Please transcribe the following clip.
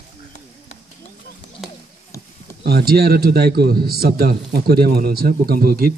DR दाईको शब्द, उहाँ कोरियामा हुनुहुन्छ, भूकम्पको गीत।